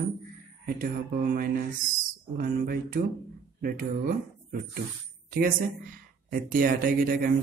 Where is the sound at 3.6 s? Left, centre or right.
Right.